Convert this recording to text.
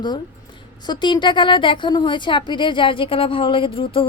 So তিনটা colour দেখানো হয়েছে আপিদের, যার যে কালার ভালো লাগে দ্রুত।